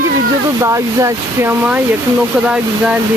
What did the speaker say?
Videoda daha güzel çıkıyor ama yakında o kadar güzel değil.